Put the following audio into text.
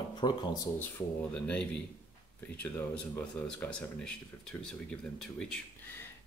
Proconsuls for the Navy for each of those, and both of those guys have initiative of 2, so we give them 2 each.